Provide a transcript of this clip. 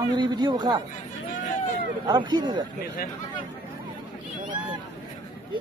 Ri video kha. Aram khih ni de.